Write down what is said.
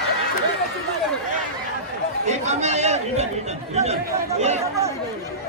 एक आम्ही return return return.